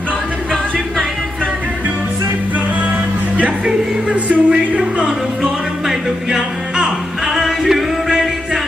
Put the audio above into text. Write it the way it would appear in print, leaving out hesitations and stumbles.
อยากให้มันสวิง Come on the floor ทำไมต้องยังอ้าว Are you ready?